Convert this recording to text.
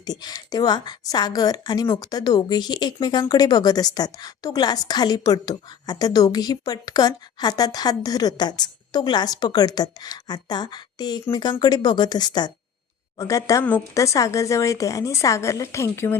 तेव्हा सागर आणि मुक्ता दोघेही एकमेकांकडे बघत असतात. तो ग्लास खाली पडतो. आता दोघेही पटकन हातात हात धरताच तो ग्लास पकडतात. आता ते एकमेकांकडे बघत असतात. मग आता मुक्ता सागरजवळ येते आणि सागरला thank you.